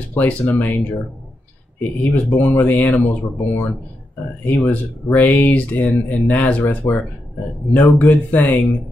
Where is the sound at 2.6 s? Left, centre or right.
Left.